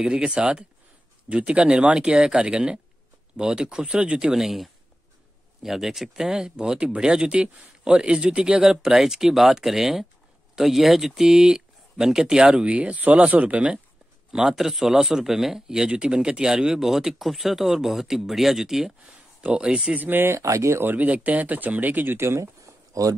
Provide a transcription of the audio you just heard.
के साथ जूती का निर्माण किया है कारीगर ने। बहुत ही खूबसूरत जूती बनाई है, यह आप देख सकते हैं, बहुत ही बढ़िया जूती। और इस जूती की अगर प्राइस की बात करें तो यह जूती बनके तैयार हुई है 1600 रुपये में, मात्र 1600 रुपये में यह जूती बनके तैयार हुई है। बहुत ही खूबसूरत और बहुत ही बढ़िया जूती है। तो इसमें आगे और भी देखते हैं तो चमड़े की जूतियों में और।